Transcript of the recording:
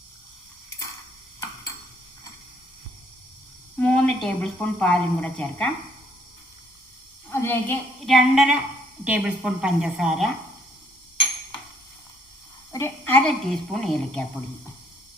3 table spoon പാലും കൂടെ ചേർക്കാം. അതിലേക്ക് 2.5 ടേബിൾ സ്പൂൺ പഞ്ചസാര, ഒരു അര ടീസ്പൂൺ ഏലക്കാപ്പൊടി.